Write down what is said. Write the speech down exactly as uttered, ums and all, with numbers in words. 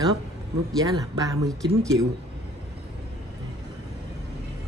Ốp, mức giá là ba mươi chín triệu.